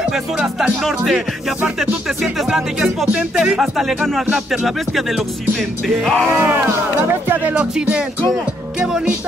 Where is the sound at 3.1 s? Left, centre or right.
Centre.